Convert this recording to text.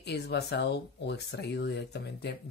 Es basado o extraído directamente.